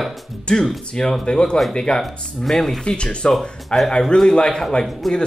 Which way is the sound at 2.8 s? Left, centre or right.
Left.